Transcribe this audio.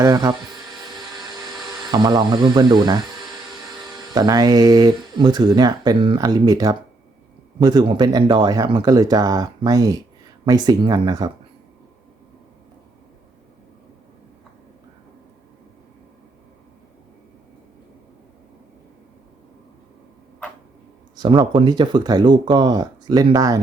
แล้วนะครับ เอามาลองให้เพื่อนๆดูนะ แต่ในมือถือเนี่ยเป็น Unlimit ครับ มือถือผมเป็น Android ครับ มันก็เลยจะไม่ sync กันนะครับ สำหรับคนที่จะฝึกถ่ายรูปก็เล่นได้